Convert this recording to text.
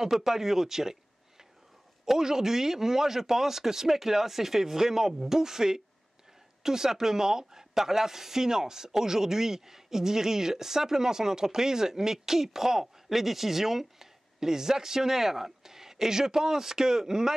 On ne peut pas lui retirer. Aujourd'hui, moi je pense que ce mec-là s'est fait vraiment bouffer, tout simplement par la finance. Aujourd'hui, il dirige simplement son entreprise, mais qui prend les décisions? Les actionnaires. Et je pense que